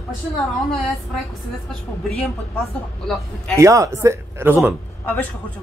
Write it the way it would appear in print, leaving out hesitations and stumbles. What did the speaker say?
Pa še naravno je, se pravi, ko se jaz pač pobrijem pod pazduho. Ja, saj razumem. A veš, kaj hočem?